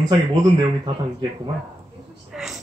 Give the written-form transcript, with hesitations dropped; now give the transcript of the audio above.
영상의 모든 내용이 다 담기겠구만.